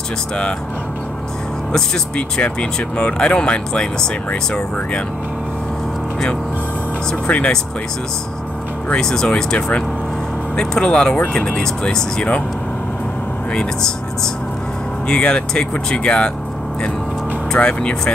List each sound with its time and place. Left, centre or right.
1.7 s speech: centre
7.1 s speech: left
8.8 s speech: centre
13.5 s speech: centre
17.6 s speech: left